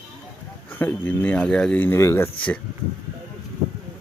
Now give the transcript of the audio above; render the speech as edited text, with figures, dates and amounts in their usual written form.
গিন্নি আগে আগেই নেমে যাচ্ছে।